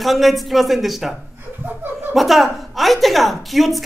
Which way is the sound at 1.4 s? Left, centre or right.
Right.